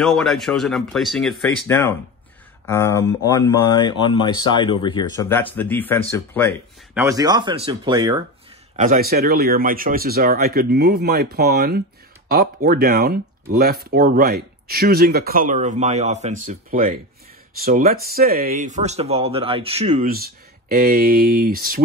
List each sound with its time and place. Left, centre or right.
0.0 s speech: centre
6.9 s speech: centre
8.7 s speech: right